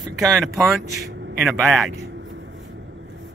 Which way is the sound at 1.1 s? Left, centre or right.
Right.